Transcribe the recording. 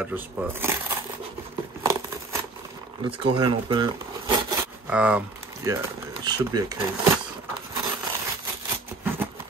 Address, but let's go ahead and open it. Yeah, it should be a case.